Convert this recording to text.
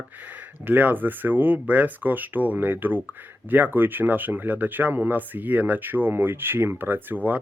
Для ЗСУ безкоштовний друк. Дякуючи нашим глядачам, у нас є на чому і чим працювати.